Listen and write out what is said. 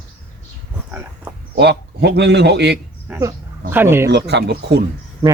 ออก6116อีก คันนี้ รถคำรถคุณ